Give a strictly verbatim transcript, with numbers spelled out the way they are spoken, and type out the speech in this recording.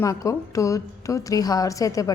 మాకు two to three hours అయితే.